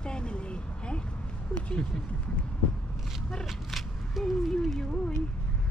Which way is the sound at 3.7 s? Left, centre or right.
Centre.